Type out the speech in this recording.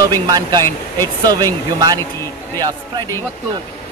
Serving mankind, it's serving humanity. They are spreading. ಇವತ್ತು.